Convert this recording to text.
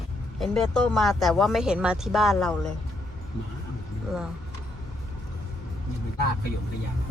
เห็นเบโต้มาแต่ว่าไม่เห็นมาที่บ้านเราเลย หมา เหรอ ยังไปลากขยงขยะ